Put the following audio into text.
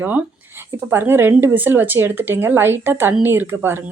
இப்போ பாருங்கள், 2 விசில் வச்சு எடுத்துட்டேங்க. லைட்டாக தண்ணி இருக்குது பாருங்கள்.